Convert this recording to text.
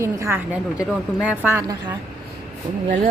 กินค่ะเดี๋ยวหนูจะโดนคุณแม่ฟาดนะคะ หนูจะเลือก